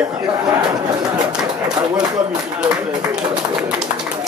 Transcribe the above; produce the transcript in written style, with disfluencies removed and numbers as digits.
I welcome you to God bless.